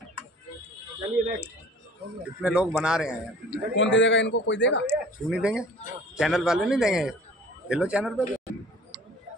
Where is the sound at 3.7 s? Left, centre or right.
Left.